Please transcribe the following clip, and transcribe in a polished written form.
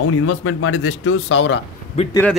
ಅವ್ನು ಇನ್ವೆಸ್ಟ್ಮೆಂಟ್ ಮಾಡಿದೆಷ್ಟು? 1000 ಬಿಟ್ಟಿರೋದು.